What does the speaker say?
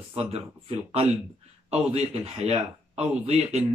الصدر في القلب، أو ضيق الحياة، أو ضيق.